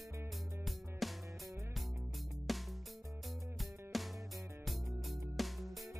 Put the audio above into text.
(no speech)